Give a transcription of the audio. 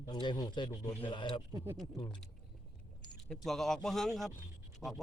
ลำไยหูใส่ลูกโดดไปหลายครับ เห็ดปวกก็ออกบ่เฮิงครับ ออก